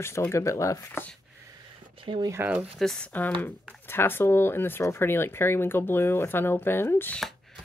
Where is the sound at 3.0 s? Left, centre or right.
Left.